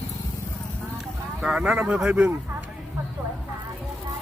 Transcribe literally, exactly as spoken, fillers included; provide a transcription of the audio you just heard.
ตลาดนัดอำเภอไพรบึง